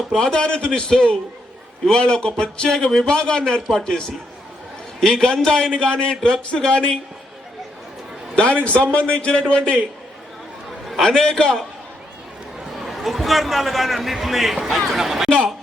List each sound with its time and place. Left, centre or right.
0.2 s a man's voice: left
4.9 s a man's voice: centre
8.4 s a man's voice: left
11.0 s a man's voice: centre
12.7 s a man's voice: centre